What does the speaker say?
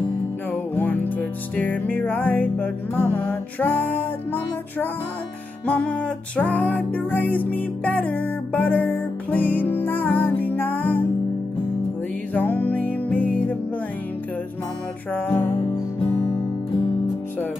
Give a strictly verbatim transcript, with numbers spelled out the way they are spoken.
No one could steer me right, but Mama tried, Mama tried, Mama tried to raise me better, but her pleading ninety-nine leaves only me to blame, 'cause Mama tried. So.